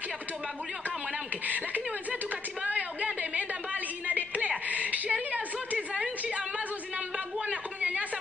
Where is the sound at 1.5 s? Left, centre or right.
Right.